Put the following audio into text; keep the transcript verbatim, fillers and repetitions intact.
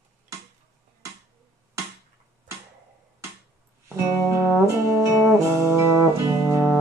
(no speech)